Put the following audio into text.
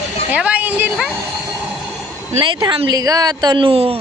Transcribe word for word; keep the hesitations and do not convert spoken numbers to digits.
हे बा इंजिन बा नाही थांबली ग तनू.